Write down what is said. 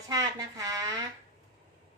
ชาตินะคะ